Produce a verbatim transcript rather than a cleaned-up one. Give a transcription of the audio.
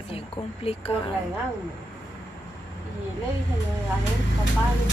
Bien Por la complicado. edad, ¿no? Y le dije yo a él, papá, le